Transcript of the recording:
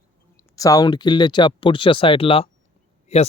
चावंड किल्ल्याच्या पुढच्या साईडला. या.